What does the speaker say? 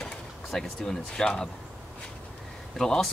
Looks like it's doing its job. It'll also